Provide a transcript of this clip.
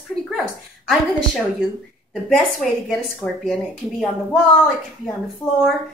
Pretty gross. I'm going to show you the best way to get a scorpion. It can be on the wall, it can be on the floor.